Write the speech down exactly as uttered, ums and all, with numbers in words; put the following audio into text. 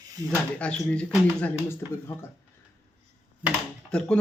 झाले अश्विनीची कणिक झाली मस्तपैकी, हो का? हम्म. तर कोण.